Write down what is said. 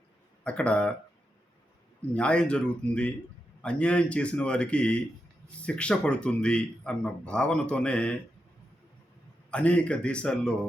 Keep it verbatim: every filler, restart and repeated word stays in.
అక్కడ న్యాయం జరుగుతుంది, అన్యాయం చేసిన వారికి శిక్ష పడుతుంది అన్న భావనతోనే అనేక దేశాల్లో.